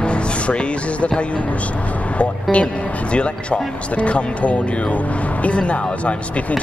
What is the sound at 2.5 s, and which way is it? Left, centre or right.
Speech, left.